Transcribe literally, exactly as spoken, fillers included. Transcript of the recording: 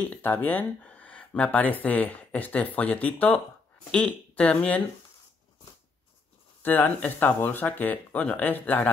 Está bien. Me aparece este folletito y también te dan esta bolsa que, coño, es.